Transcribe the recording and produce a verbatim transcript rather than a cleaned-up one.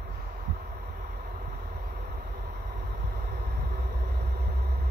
(no speech)